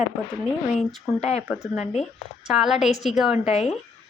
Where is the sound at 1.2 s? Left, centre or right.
Left.